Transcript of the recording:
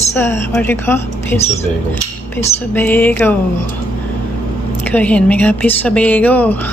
Pizza, what do you call? Pizza bagel. Pizza bagel เคยเห็นไหมคะ พิซซ่าเบเกิล